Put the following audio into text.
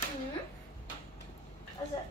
Og så.